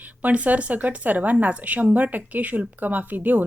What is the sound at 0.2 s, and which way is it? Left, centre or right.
Speech, right.